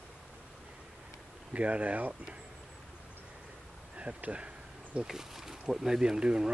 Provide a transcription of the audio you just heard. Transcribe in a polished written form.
Got out. Have to look at what maybe I'm doing wrong.